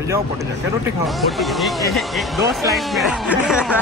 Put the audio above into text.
जाओ पोटी जाके रोटी खाओ। रोटी दो स्लाइस में।